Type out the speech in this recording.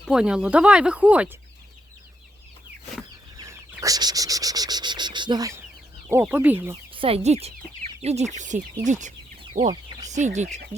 Поняло. Давай, виходь. Кш-кш-кш-кш-кш-кш. Давай. О, побігло. Все, йдіть. Ідіть всі, ідіть. О, всі йдіть.